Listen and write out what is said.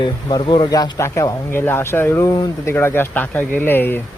भरपूर गॅस टाक्या वाहून गेल्या अशा इडून तर तिकडं गॅस टाक्या गेले.